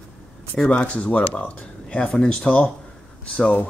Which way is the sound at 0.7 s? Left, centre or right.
Left.